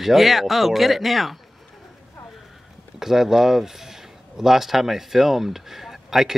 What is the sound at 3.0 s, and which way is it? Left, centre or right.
Speech, centre.